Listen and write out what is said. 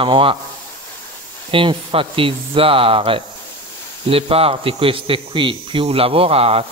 A enfatizzare le parti queste qui più lavorate.